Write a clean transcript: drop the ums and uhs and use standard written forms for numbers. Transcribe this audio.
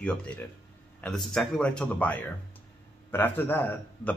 You updated. And that's exactly what I told the buyer. But after that, the